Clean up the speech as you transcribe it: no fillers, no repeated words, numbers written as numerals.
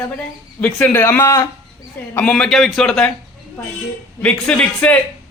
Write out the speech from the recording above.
Vicks ഉണ്ട്. അമ്മ, അമ്മമ്മക്കാ Vicks കൊടുത്തേ. Vicks, Vicks.